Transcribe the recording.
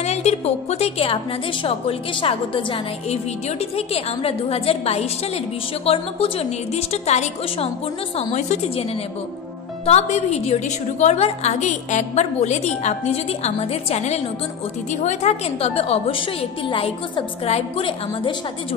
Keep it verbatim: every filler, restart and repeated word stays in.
চ্যানেলটির পক্ষ থেকে আপনাদের সকলকে স্বাগত জানাই। এই ভিডিওটি থেকে আমরা দু হাজার বাইশ সালের বিশ্বকর্মা পুজোর নির্দিষ্ট তারিখ ও সম্পূর্ণ সময়সূচি জেনে নেব। তবে ভিডিওটি শুরু করবার আগেই একবার বলে দিই, আপনি যদি আমাদের চ্যানেলে নতুন অতিথি হয়ে থাকেন তবে অবশ্যই একটি লাইক ও সাবস্ক্রাইব করে আমাদের সাথে।